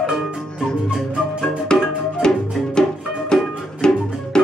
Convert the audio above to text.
(no speech)